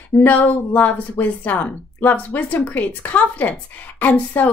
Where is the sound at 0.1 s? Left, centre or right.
Left.